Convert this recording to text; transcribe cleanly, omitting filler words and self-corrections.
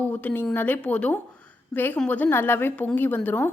ஊற்றுனீங்கனாலே போதும், வேகும்போது நல்லாவே பொங்கி வந்துடும்.